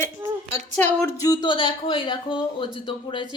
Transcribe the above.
আচ্ছা ওর জুতো দেখো, এই দেখো ও জুতো পরেছে।